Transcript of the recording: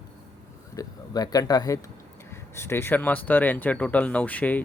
Vacant आहेत. Station मास्तर यांचे टोटल 900.